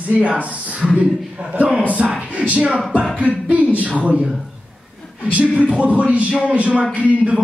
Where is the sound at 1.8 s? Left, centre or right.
Right.